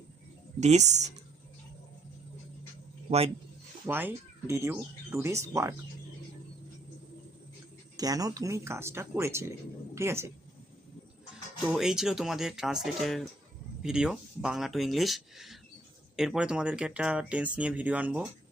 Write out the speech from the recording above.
this? Why did you do this work? কেন তুমি কাজটা করেছিলে? ঠিক আছে? তো এই ছিল তোমাদের ট্রান্সলেটের video Bangla to English. এরপরে তোমাদেরকে একটা টেন্স নিয়ে ভিডিও আনবো।